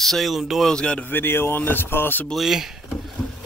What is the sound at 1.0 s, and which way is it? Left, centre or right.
Speech, left.